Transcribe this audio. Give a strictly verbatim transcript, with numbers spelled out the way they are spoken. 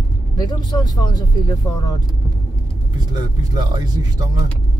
Nicht umsonst fahren so viele Fahrrad. Ein bisschen, ein bisschen Eisenstange.